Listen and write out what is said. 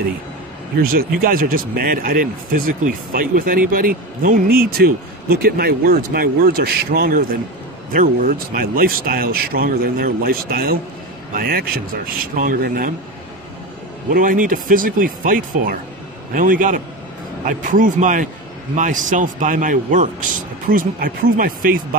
You guys are just mad I didn't physically fight with anybody? No need to. Look at my words. My words are stronger than their words. My lifestyle is stronger than their lifestyle. My actions are stronger than them. What do I need to physically fight for? I prove myself by my works. I prove my faith by